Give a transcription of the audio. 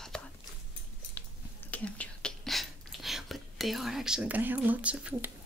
I thought. Okay, I'm joking. But they are actually gonna have lots of food.